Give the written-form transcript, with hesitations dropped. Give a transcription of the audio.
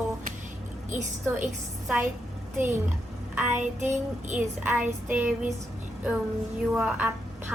It's so exciting. I think is I stay with your.